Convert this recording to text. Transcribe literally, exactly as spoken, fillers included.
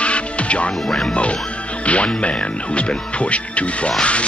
John Rambo, one man who's been pushed too far.